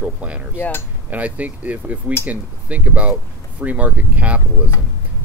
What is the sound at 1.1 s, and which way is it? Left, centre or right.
Speech, right.